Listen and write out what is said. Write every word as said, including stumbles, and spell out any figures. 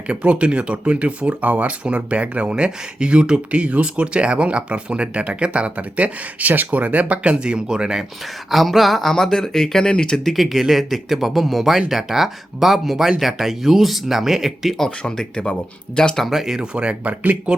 প্রতিনিয়ত twenty four hours ফোনের ব্যাকগ্রাউন্ডে ইউটিউবটি ইউজ করছে এবং আপনার ফোনের ডাটাকে তাড়াতাড়িতে শেষ করে দেয় বা কনজিউম করে নেয়। আমরা আমাদের এখানে নিচের দিকে গেলে দেখতে পাবো মোবাইল ডাটা বা mobile data use নামে একটি অপশন দেখতে পাবো। জাস্ট আমরা এর উপরে একবার ক্লিক করব।